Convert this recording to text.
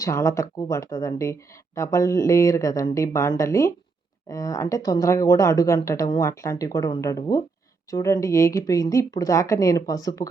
చాలా తక్కువ పడుతుందండి. డబల్ లేయర్ కదండి బాండలి, అంటే తొందరగా కూడా అడుగంటడము అట్లాంటివి కూడా ఉండవు. చూడండి ఏగిపోయింది. ఇప్పుడు దాకా నేను పసుపు.